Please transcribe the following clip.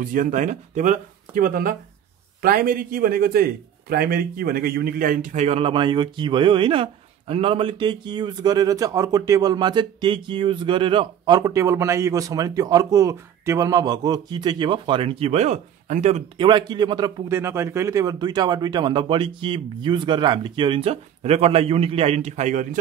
बुझियो नि त, होइन? त्यही भएर के भयो त भन्दा प्राइमेरी की भनेको युनिकली आइडेन्टिफाई गर्नलाई बनाइएको की भयो, होइन? अनि नर्मली त्यही की युज गरेर चाहिँ अर्को टेबलमा चाहिँ त्यही की युज गरेर अर्को टेबल बनाइएको छ भने त्यो अर्को टेबलमा भएको की चाहिँ के भयो? फरेन की भयो। अनि त्यो एउटा कीले मात्र पुग्दैन कहिले कहिले, त्यही भएर दुईवटा वा दुईवटाभन्दा बढी की युज गरेर हामीले के गरिन्छ? रेकर्डलाई युनिकली आइडेन्टिफाई गरिन्छ।